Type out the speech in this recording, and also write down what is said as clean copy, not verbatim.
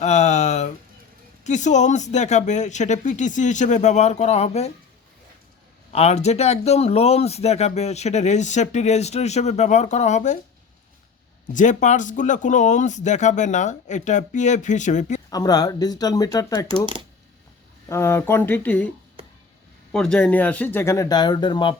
কিছু ওমস দেখাবে সেটা পিটিসি হিসেবে ব্যবহার করা হবে। আর যেটা একদম লো ওমস দেখাবে সেটা সেফটি রেজিস্টার হিসেবে ব্যবহার করা হবে। যে পার্টসগুলো কোনো ওমস দেখাবে না এটা পিএফ হিসেবে। আমরা ডিজিটাল মিটারটা একটু কোয়ান্টিটি পর্যায়ে নিয়ে আসি, যেখানে ডায়োডের মাপ।